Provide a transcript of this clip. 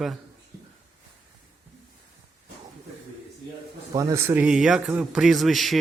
Пане Сергій, як прізвище?